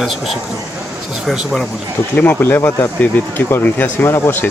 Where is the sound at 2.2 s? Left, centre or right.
Left.